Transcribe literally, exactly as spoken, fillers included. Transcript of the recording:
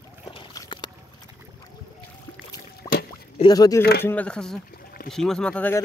এদিকে আসো, এদিকে আসো, শিং মাছ দেখাচ্ছে, শিং মাছ মাথা থেকে।